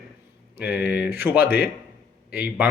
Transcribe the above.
সুবাদে এই।